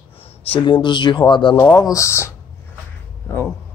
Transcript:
Cilindros de roda novos. Então,